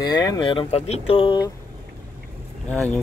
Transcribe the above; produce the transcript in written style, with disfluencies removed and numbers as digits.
And meron pa dito. Yan, yung